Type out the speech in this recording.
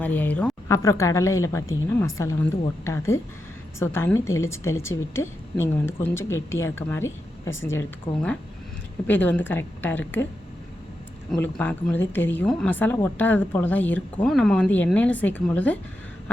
மாதிரி ஆயிரும். அப்புறம் கடலையில் பார்த்திங்கன்னா மசாலா வந்து ஒட்டாது. ஸோ தண்ணி தெளித்து தெளித்து விட்டு நீங்கள் வந்து கொஞ்சம் கெட்டியாக இருக்க மாதிரி பிசைஞ்சு எடுத்துக்கோங்க. இப்போ இது வந்து கரெக்டாக இருக்குது. உங்களுக்கு பார்க்கும்பொழுதே தெரியும் மசாலா ஒட்டாதது போல் தான் இருக்கும். நம்ம வந்து எண்ணெயில் சேர்க்கும் பொழுது.